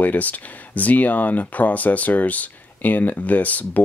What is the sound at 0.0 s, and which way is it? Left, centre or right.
Speech, left.